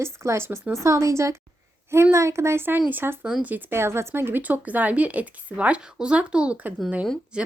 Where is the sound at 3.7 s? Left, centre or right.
Right.